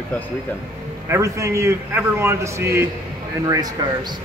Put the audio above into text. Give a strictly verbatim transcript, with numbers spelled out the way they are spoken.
Fest weekend. Everything you've ever wanted to see in race cars.